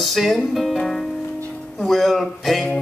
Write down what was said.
Sin will paint.